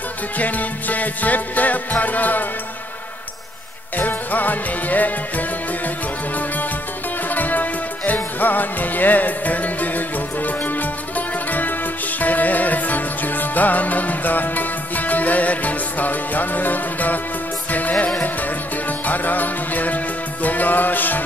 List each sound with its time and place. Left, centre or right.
0.4 s music: left
4.0 s music: left
7.2 s music: left